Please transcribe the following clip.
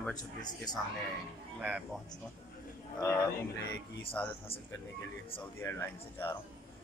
Number 26 के सामने मैं पहुंच चुका हूँ। उम्रे की सादत हासिल करने के लिए सऊदी एयरलाइन से जा रहा हूँ।